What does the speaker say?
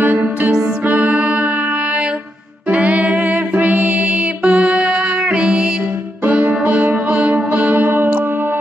To smile. Everybody, whoa, whoa, whoa, whoa.